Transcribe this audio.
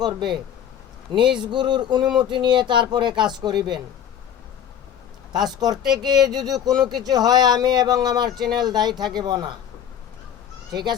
করবে। নিজ গুরুর অনুমতি নিয়ে তারপরে কাজ করিবেন। কাজ করতে গিয়ে যদি কোনো কিছু হয়, আমি এবং আমার চ্যানেল দায়ী থাকিব না, ঠিক আছে?